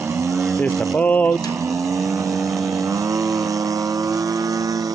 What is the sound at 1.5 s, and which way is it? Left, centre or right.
Vehicle, right.